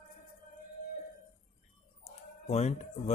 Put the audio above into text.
0.1।